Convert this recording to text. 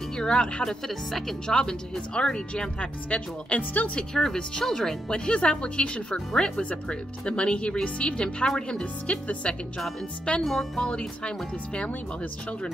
Figure out how to fit a second job into his already jam-packed schedule and still take care of his children when his application for Grit was approved. The money he received empowered him to skip the second job and spend more quality time with his family while his children